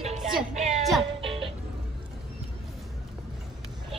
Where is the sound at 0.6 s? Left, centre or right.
Right.